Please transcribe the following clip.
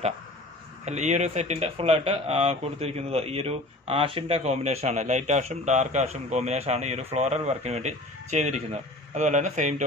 ഈ ഒരു സെറ്റിന്റെ ഫുള്ളായിട്ട് കൊടുത്തിരിക്കുന്നത് ഈ ഒരു ആഷിന്റെ കോമ്പിനേഷനാണ്. ലൈറ്റ് ആഷും ഡാർക്ക് ആഷും കോമ്പിനേഷനാണ് ഈ ഒരു ഫ്ലോറൽ വർക്കിന് വേണ്ടി ചെയ്തിരിക്കുന്നത്. അതുപോലെ തന്നെ സെയിം.